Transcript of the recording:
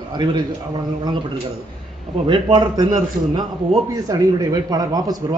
அறிவுரை வழங்கப்பட்டிருக்கிறது. அப்போ வேட்பாளர் தென்னரசுன்னா அப்போ ஓபிஎஸ் அணியினுடைய வேட்பாளர் வாபஸ் பெறுவார்.